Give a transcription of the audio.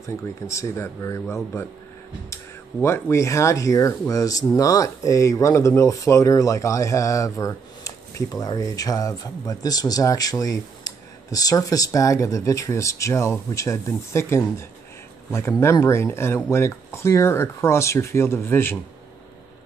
Think we can see that very well, but what we had here was not a run-of-the-mill floater like I have or people our age have, but this was actually the surface bag of the vitreous gel, which had been thickened like a membrane, and it went clear across your field of vision.